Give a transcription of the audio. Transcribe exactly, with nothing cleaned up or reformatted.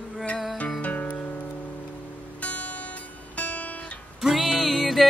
Breathe.